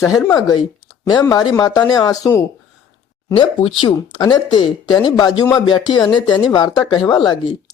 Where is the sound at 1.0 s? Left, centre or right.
Centre.